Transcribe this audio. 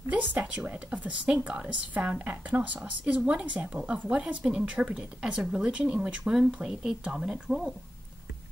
This statuette of the snake goddess found at Knossos is one example of what has been interpreted as a religion in which women played a dominant role.